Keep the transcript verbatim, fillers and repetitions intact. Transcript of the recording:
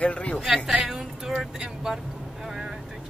El río. Ya está en un tour en barco. A ver, estoy.